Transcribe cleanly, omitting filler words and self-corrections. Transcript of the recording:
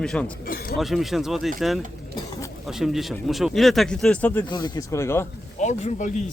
Miesiące. 80 zł i ten 80. Muszę. Ile taki to jest, to ten królik jest, kolego? Olbrzym belgijski.